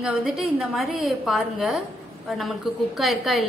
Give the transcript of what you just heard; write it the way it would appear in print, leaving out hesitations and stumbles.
நீங்கள் வந்துட்டு இந்த மாதிரி பாருங்க, நமக்கு குக் ஆயிருக்கா.